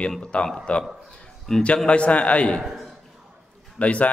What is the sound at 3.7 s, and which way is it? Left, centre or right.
Speech, left.